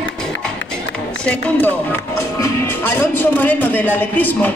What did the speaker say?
Segundo, Alonso Moreno del atletismo.